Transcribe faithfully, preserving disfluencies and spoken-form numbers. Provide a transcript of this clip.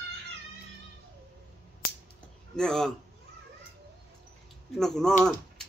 Nè à, nó của nó.